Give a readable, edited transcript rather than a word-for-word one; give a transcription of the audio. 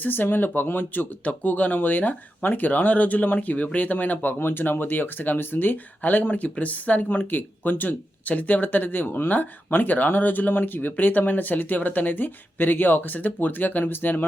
సమయంలో పొగమంచు తక్కువగా నమోదైనా మనకి రానున్న రోజుల్లో మనకి విపరీతమైన పొగమంచు నమోదయ్యే అవకాశం కనిపిస్తుంది. అలాగే మనకి ప్రస్తుతానికి మనకి కొంచెం చలి తీవ్రత అనేది ఉన్నా మనకి రానున్న రోజుల్లో మనకి విపరీతమైన చలి తీవ్రత అనేది పెరిగే అవకాశం అయితే పూర్తిగా కనిపిస్తుంది.